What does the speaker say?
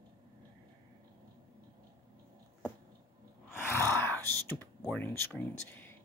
Stupid warning screens.